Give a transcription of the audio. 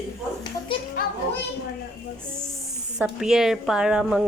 Sa pier para.